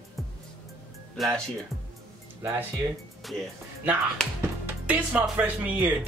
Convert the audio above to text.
Last year. Last year? Yeah. Nah. This my freshman year.